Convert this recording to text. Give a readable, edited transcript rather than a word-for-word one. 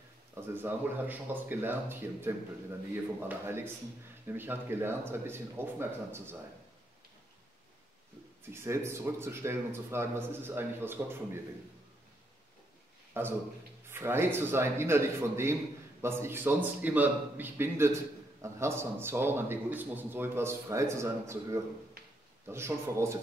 Also Samuel hat schon was gelernt hier im Tempel, in der Nähe vom Allerheiligsten, nämlich hat gelernt, ein bisschen aufmerksam zu sein, sich selbst zurückzustellen und zu fragen, was ist es eigentlich, was Gott von mir will? Also frei zu sein innerlich von dem, was ich sonst immer mich bindet, an Hass, an Zorn, an Egoismus und so etwas, frei zu sein und zu hören. Das ist schon Voraussetzung.